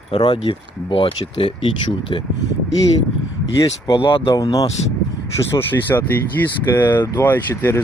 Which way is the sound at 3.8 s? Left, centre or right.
Left.